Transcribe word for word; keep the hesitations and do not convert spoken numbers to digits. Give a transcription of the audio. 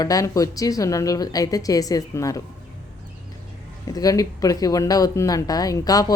చూడడానికి వచ్చి సున్నుండలు అయితే చేసేస్తున్నారు. ఎందుకంటే ఇప్పటికి ఉండ అవుతుందంట ఇంకా.